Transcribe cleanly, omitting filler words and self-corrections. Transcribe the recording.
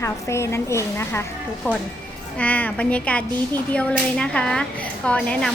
คาเฟ่นั่นเองนะคะ ทุกคน บรรยากาศดีทีเดียวเลยนะคะ ก็แนะนำ